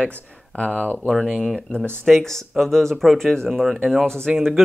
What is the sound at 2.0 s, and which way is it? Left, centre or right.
Speech, centre.